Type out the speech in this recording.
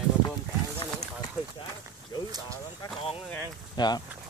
Bơm cạn quá nữa, trời ơi, cá dữ tà lắm, cá con đó nghe. Dạ.